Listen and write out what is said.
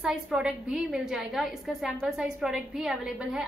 Size product भी मिल जाएगा, इसका sample size product भी अवेलेबल है।